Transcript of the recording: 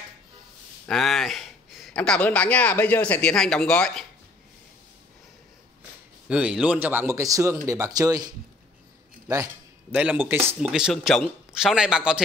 Em cảm ơn bác nha. Bây giờ sẽ tiến hành đóng gói. Gửi luôn cho bác một cái xương để bác chơi. Đây, đây là một cái xương trống. Sau này bác có thể.